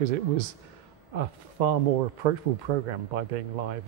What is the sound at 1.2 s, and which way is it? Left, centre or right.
Speech, right.